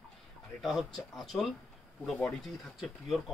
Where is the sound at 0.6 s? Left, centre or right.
Centre.